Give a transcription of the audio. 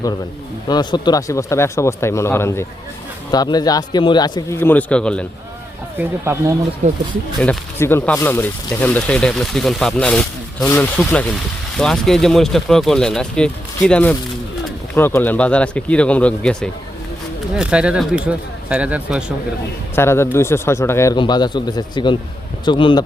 করবেন মনে হয় 70-80 বস্তা বা 100 বস্তায় মনে করেন যে। তো আপনি যে আজকে কি কি মরিচ ক্রয় করলেন? আজকে যে পাবনা মরিচ ক্রয় করছি। এটা চিকন পাবনা মরিচ, দেখেন দর্শক, এটা আপনার চিকন পাবনা এবং ধরুন শুকনা কিন্তু। তো আজকে এই যে মরিচটা ক্রয় করলেন, আজকে কি দামে ক্রয় করলেন? বাজার আজকে কি রকম গেছে? 4200, 4600 এরকম। 4200, 600 টাকা এরকম বাজার চলতেছে চিকন চোখমুন্দা।